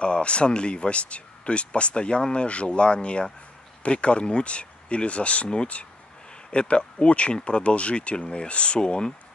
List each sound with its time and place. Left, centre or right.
0.0 s speech: left